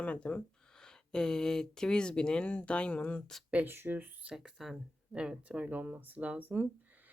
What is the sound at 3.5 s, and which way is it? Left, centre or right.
Speech, right.